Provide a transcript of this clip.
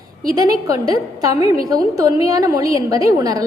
இதனைக் கொண்டு தமிழ் மிகவும் தொன்மையான மொழி என்பதை உணரலாம்.